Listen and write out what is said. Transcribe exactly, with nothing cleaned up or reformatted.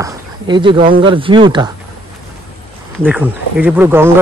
এই যে গঙ্গার ভিউটা দেখুন, এই যে পুরো গঙ্গা।